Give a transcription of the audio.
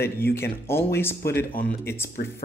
That you can always put it on its preferred.